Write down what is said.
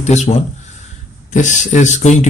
This one. This is going to